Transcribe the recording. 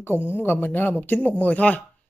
Cũng gọi mình nói là 1910 thôi.